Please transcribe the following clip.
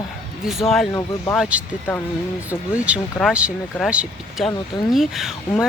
Візуально ви бачите, там з обличчям краще, не краще, підтягнуто, ні. У мене.